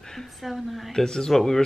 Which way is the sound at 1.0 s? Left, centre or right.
Centre.